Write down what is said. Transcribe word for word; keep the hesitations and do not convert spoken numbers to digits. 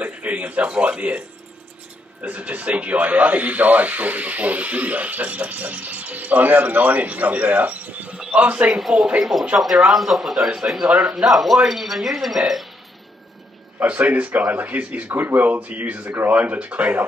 Electrocuting himself right there. This is just C G I'd out. I think he died shortly before this video. Oh, now the nine inch comes out. I've seen four people chop their arms off with those things. I don't know. Why are you even using that? I've seen this guy, like his, his good welds, he uses a grinder to clean up.